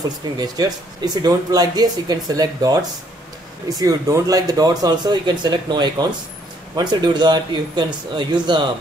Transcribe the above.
Full screen gestures. If you don't like this, you can select dots. If you don't like the dots also, you can select no icons. Once you do that, you can use the